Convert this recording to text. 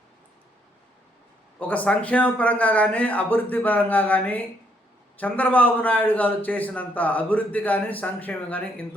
ఒక సంక్షేమ పరంగా కానీ అభివృద్ధి పరంగా కానీ చంద్రబాబు నాయుడు గారు చేసినంత అభివృద్ధి కానీ సంక్షేమం కానీ ఇంత.